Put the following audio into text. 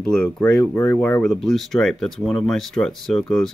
Blue. Gray wire with a blue stripe. That's one of my struts. So it goes